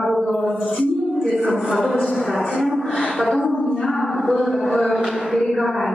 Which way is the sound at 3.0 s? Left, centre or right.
Left.